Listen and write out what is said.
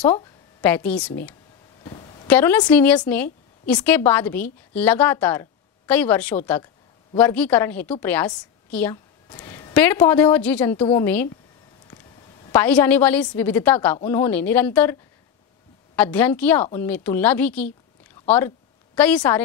1835 में। Carolus Linnaeus ने इसके बाद भी लगातार कई वर्षों तक वर्गीकरण हेतु प्रयास किया। पेड़ पौधे और जीव जंतुओं में पाई जाने वाली इस विविधता का उन्होंने निरंतर अध्ययन किया, उनमें तुलना भी की और कई सारे।